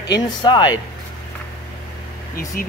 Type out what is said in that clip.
Inside, you see